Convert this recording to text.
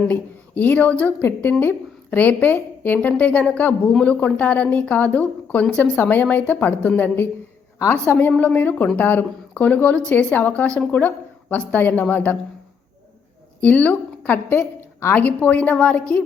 ఈరోజు పెట్టింది రేపే ఏంటంటే గనుక భూములు కొంటారని కాదు, కొంచెం సమయం అయితే పడుతుందండి. ఆ సమయంలో మీరు కొంటారు, కొనుగోలు చేసే అవకాశం కూడా వస్తాయన్నమాట. ఇల్లు కట్టే ఆగిపోయిన వారికి.